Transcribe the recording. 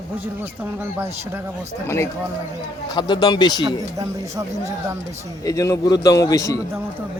ভুসির বস্তা মনে করেন 2200 টাকা বস্তা মানে কিনে খাওয়ার লাগে। খাদ্যের দাম বেশি, খাদ্যের দাম বেশি, সব জিনিসের দাম বেশি, এই জন্য গরুর দামও বেশি। গরুর দামও তো।